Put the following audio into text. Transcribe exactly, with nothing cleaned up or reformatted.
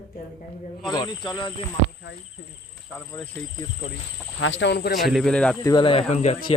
চলো আজকে মাল খাই, তারপরে সেই কেস করি। ফার্স্টটা অন করে। ছেলেপেলে রাত্রিবেলায় এখন যাচ্ছি।